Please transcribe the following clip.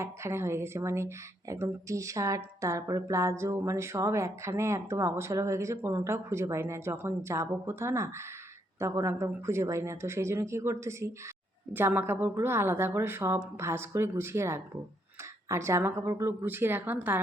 একখানে হয়ে গেছে, মানে একদম টি শার্ট, তারপরে প্লাজো, মানে সব একখানে একদম অগোছালো হয়ে গেছে, কোনোটাও খুঁজে পাই না। যখন যাব কোথাও না, তখন একদম খুঁজে পাই না। তো সেই জন্য কী করতেছি, জামা কাপড়গুলো আলাদা করে সব ভাঁজ করে গুছিয়ে রাখবো। আর জামা কাপড়গুলো গুছিয়ে রাখলাম, তার।